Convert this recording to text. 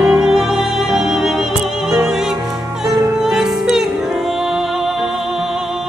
Al respirar.